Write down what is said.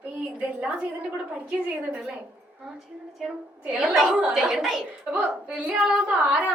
അപ്പൊ ഈ ഇതെല്ലാം ചെയ്തതിന്റെ കൂടെ പഠിക്കുകയും ചെയ്യുന്നുണ്ടല്ലേ? ആ, ചെയ്യുന്നുണ്ട്, ചെയ്യണം. ചെയ്യണല്ലോ. ചെയ്യണ്ടേ? അപ്പൊ വലിയ ആളാകുമ്പോ ആരാ?